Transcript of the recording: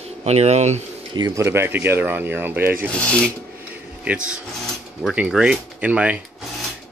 On your own, you can put it back together on your own, but as you can see, it's working great in my